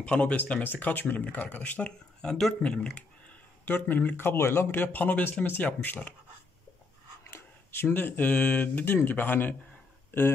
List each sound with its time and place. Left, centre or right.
0.0 s speech: centre
3.6 s speech: left
4.4 s speech: left
4.7 s speech: left
7.2 s speech: left